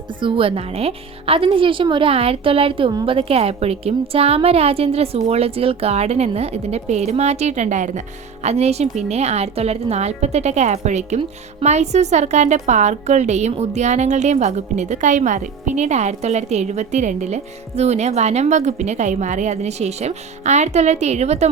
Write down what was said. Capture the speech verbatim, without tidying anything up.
സൂ എന്നാണ്. അതിനുശേഷം ഒരു ആയിരത്തി തൊള്ളായിരത്തി ഒമ്പതൊക്കെ ആയപ്പോഴേക്കും ചാമരാജേന്ദ്ര സുവോളജിക്കൽ ഗാർഡൻ എന്ന് ഇതിന്റെ പേര് മാറ്റിയിട്ടുണ്ടായിരുന്നു. അതിനുശേഷം പിന്നെ ആയിരത്തി തൊള്ളായിരത്തി നാൽപ്പത്തെട്ടൊക്കെ ആയപ്പോഴേക്കും മൈസൂർ സർക്കാരിന്റെ പാർക്കുകളുടെയും ഉദ്യാനങ്ങളുടെയും വകുപ്പിന് ഇത് കൈമാറി. പിന്നീട് ആയിരത്തി തൊള്ളായിരത്തി എഴുപത്തി രണ്ടില് സൂവിനെ വനം വകുപ്പിന് കൈമാറി. അതിനുശേഷം ആയിരത്തി തൊള്ളായിരത്തി എഴുപത്തി.